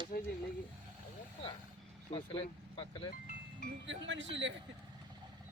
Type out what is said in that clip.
పక్కలే. నువ్వేం మనిషిలే.